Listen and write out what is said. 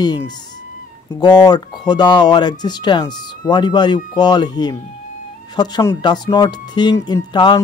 Beings, God, Khoda or existence, whatever you call him. Satsang does not think in terms.